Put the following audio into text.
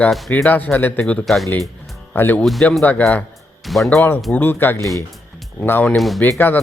ಕ್ರೀಡಾ ಶಾಲೆ ತೆಗೆಯೋದಕ್ಕಾಗಲಿ, ಅಲ್ಲಿ ಉದ್ಯಮದಾಗ ಬಂಡವಾಳ ಹೂಡೋದಕ್ಕಾಗಲಿ, ನಾವು ನಿಮ್ಗೆ ಬೇಕಾದ.